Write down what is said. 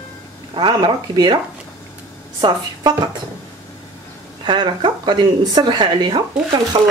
عامرة كبيرة صافي فقط بحال هكا. غادي نسرحها عليها وكنخلط.